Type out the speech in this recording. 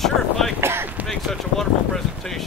Sure if I could make such a wonderful presentation.